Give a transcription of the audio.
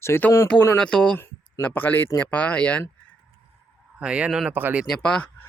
So itong puno na to, napakaliit niya pa, ayan. Ayan, no, napakaliit niya pa.